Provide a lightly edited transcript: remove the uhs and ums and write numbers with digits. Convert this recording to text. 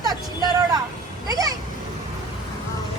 చిల్లరోడా. దిగేయ్.